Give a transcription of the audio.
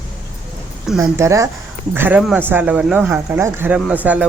ನಂತರ ಗರಂ ಮಸಾಲವನ್ನು ಹಾಕೋಣ. ಗರಂ ಮಸಾಲ.